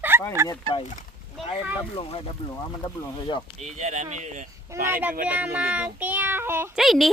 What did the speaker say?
પાણી નથી પાઈ. આ એક ડબલું હે, ડબલું, આમાં ડબલું છે જો. એ જ્યારે અમે પાણી પીવા ડબલું લીધું. ક્યાં હે? જઈ.